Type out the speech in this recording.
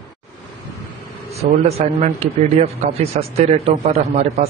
Solved assignment की PDF काफ़ी सस्ते रेटों पर हमारे पास।